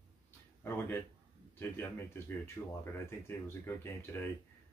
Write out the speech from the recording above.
I don't want to make this video too long, but I think it was a good game today.